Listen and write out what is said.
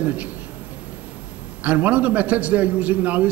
Energy. And one of the methods they are using now is